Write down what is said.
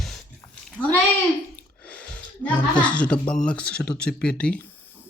আমার কাছে যেটা ভালো লাগছে সেটা হচ্ছে পেটি।